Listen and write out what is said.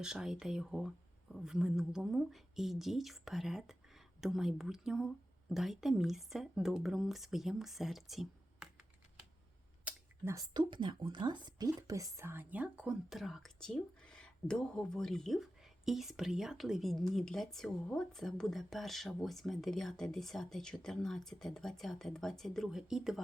Залишайте його в минулому і йдіть вперед до майбутнього, дайте місце доброму в своєму серці. Наступне у нас підписання контрактів, договорів і сприятливі дні для цього. Це буде 1, 8, 9, 10, 14, 20, 22 і